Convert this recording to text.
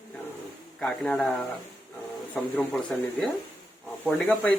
కాకినాడ సముద్రం పులుసు అనేది. పండుగప్ప.